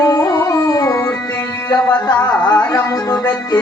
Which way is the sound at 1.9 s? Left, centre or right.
Left.